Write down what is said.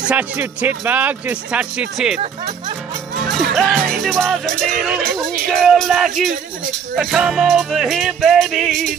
Touch your tit, Mark. Just touch your tit. If it was a little girl like you, come over here, baby.